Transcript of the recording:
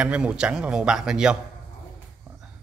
Với màu trắng và màu bạc là nhiều.